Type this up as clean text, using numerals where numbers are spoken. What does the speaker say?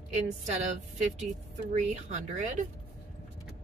instead of 5,300.